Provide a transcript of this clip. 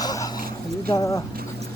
여기가.